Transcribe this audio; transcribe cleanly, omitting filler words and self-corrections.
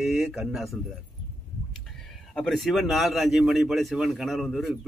கண் அசந்துறார். அப்புறம் சிவன் 4:30 5 மணி போல சிவன் கனவு வந்தவர்.